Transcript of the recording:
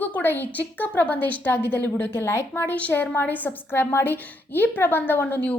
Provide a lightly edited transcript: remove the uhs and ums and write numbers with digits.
ಕೂಡ ಈ ಚಿಕ್ಕ ಪ್ರಬಂಧ ಇಷ್ಟ ಆಗಿದ್ದಲ್ಲಿ ವಿಡಿಯೋಕ್ಕೆ ಲೈಕ್ ಮಾಡಿ, ಶೇರ್ ಮಾಡಿ, ಸಬ್ಸ್ಕ್ರೈಬ್ ಮಾಡಿ. ಈ ಪ್ರಬಂಧವನ್ನು ನೀವು.